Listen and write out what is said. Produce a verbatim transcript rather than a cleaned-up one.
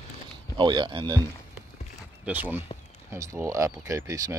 Oh yeah, and then this one has the little applique piece.